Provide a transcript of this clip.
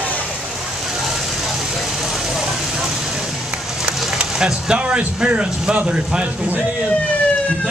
That's Doris Mirren's mother who passed away. It is.